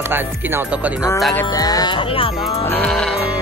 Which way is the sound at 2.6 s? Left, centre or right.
Centre.